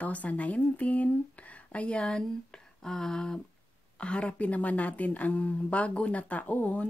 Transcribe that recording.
2019. Ayan, harapin naman natin ang bago na taon.